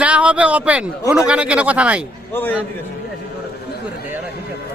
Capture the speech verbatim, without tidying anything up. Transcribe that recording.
যা হবে ওপেন, কোনো কানে কেন কথা নাই।